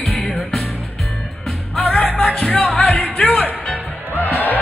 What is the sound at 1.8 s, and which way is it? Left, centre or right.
Music, left.